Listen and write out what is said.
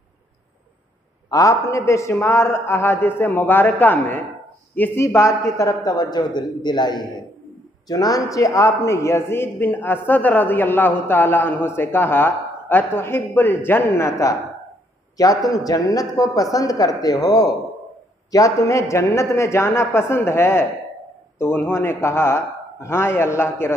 आपने बेशुमार अहादीस मुबारका में इसी बात की तरफ तवज्जो दिलाई है। चुनांचे आपने यज़ीद बिन असद रज़ी अल्लाह ताला अन्हु से कहा, अतुहिब्बुल जन्नता, क्या तुम जन्नत को पसंद करते हो, क्या तुम्हें जन्नत में जाना पसंद है? तो उन्होंने कहा, हाँ ये अल्लाह के।